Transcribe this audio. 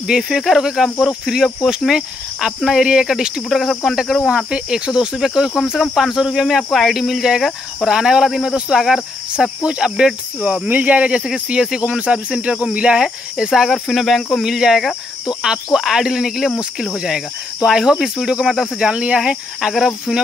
बेफिक्र होकर काम करो, free of cost में। अपना एरिया का डिस्ट्रीब्यूटर के साथ कांटेक्ट करो, वहाँ पे 100-200 रुपये, कम से कम 500 रुपये में आपको आईडी मिल जाएगा। और आने वाला दिन में दोस्तों अगर सब कुछ अपडेट मिल जाएगा, जैसे कि CSC common service centre को मिला है, ऐसा अगर फिनो बैंक को मिल जाएगा तो आपको आईडी लेने के लिए मुश्किल हो जाएगा। तो I hope इस वीडियो के माध्यम से जान लिया है। अगर आप फिनो